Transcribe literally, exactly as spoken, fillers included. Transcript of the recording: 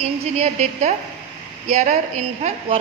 Engineer did the error in her work.